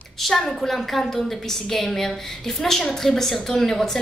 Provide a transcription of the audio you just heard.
שלום לכולם, כאן תום The PC Gamer. לפני שנתחיל בסרטון אני רוצה